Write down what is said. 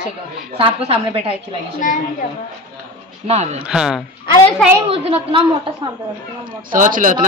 सांप को सामने बैठा के खिलाएंगे ना। हाँ। अरे सही, उस दिन उतना मोटा सांप था, उतना मोटा। सोच लो।